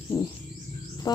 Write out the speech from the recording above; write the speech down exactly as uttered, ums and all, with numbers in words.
นี่